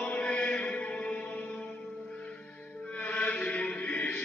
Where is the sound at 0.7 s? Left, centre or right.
Left.